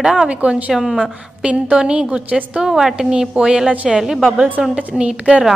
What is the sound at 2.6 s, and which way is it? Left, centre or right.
A woman's voice, centre.